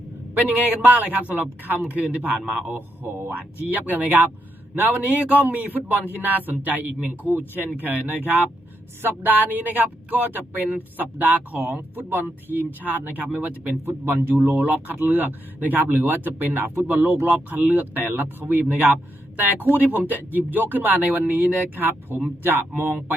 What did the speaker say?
เป็นยังไงกันบ้างเลยครับสำหรับค่ำคืนที่ผ่านมาโอ้โหหวานเจี๊ยบกันไหมครับนะวันนี้ก็มีฟุตบอลที่น่าสนใจอีกหนึ่งคู่เช่นเคยนะครับ สัปดาห์นี้นะครับก็จะเป็นสัปดาห์ของฟุตบอลทีมชาตินะครับ ไม่ว่าจะเป็นฟุตบอลยูโรรอบคัดเลือกนะครับ หรือว่าจะเป็นฟุตบอลโลกรอบคัดเลือกแต่ละทวีปนะครับ แต่คู่ที่ผมจะหยิบยกขึ้นมาในวันนี้นะครับ ผมจะมองไป